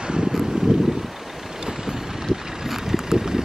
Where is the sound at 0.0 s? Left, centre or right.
Right.